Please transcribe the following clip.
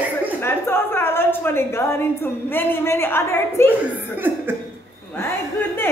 9,000 lunch money gone into many, many other things. My goodness.